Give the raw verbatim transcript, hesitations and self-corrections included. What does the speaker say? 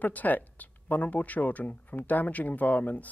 Protect vulnerable children from damaging environments.